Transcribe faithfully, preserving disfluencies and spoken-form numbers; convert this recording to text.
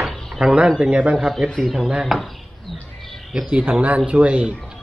ทางน่านเป็นไงบ้างครับ เอฟ ซี ทางน่าน เอฟ ซี ทางน่านช่วย